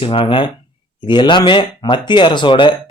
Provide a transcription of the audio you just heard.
இது எல்லாமே மத்திய அரசோட.